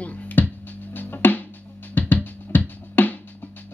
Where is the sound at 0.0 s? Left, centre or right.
Left.